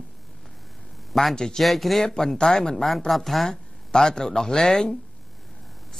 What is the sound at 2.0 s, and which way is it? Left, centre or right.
Speech, left.